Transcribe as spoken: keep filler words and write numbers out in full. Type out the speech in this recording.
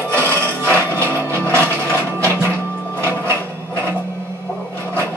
(no speech)